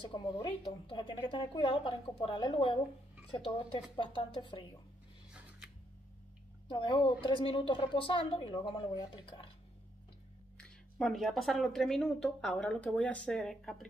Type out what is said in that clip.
Como durito. Entonces tiene que tener cuidado para incorporar el huevo, que todo esté bastante frío. Lo dejo 3 minutos reposando y luego me lo voy a aplicar. Bueno, ya pasaron los 3 minutos. Ahora lo que voy a hacer es aplicar.